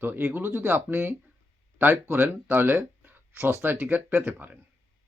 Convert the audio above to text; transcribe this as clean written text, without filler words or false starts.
তো এগুলো যদি আপনি টাইপ করেন তাহলে সস্তায় টিকিট পেতে পারেন।